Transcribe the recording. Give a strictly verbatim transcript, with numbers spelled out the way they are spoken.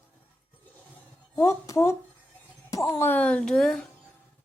Hop hop öldü.